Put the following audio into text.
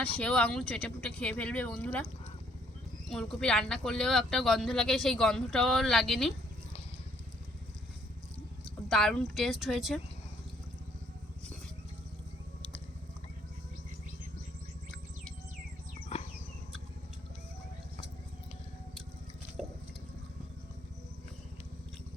সেও আঙুল চেটে পুটে খেয়ে ফেলবে বন্ধুরা। ওলকপি রান্না করলেও একটা গন্ধ লাগে, সেই গন্ধটাও লাগেনি। দারুণ টেস্ট হয়েছে।